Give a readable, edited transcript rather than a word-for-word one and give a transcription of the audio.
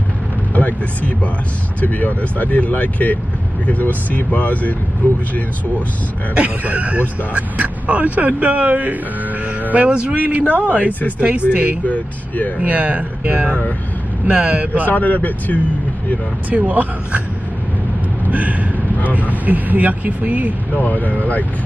I like the sea bass, to be honest. I didn't like it because it was sea bass in aubergine sauce, and I was like, what's that? Oh, I don't know. But it was really nice. It was tasty. Really good. Yeah. Yeah. No, but it sounded a bit too, you know. Too what? I don't know. Yucky for you? No, like.